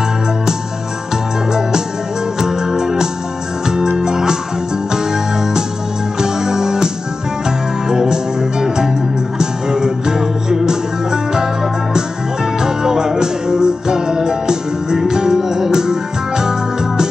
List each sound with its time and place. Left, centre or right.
2.4 s music: centre
7.9 s music: right
12.5 s music: right